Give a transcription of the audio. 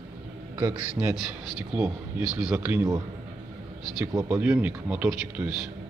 Как снять стекло, если заклинило стеклоподъемник, моторчик, то есть.